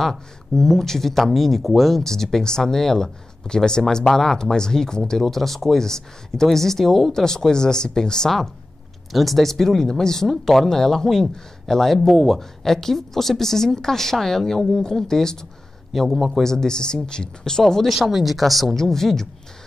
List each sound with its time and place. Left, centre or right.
0.0 s speech: centre
5.2 s speech: centre
9.1 s speech: centre
12.4 s speech: centre
15.9 s speech: centre
16.4 s speech: centre
17.8 s speech: centre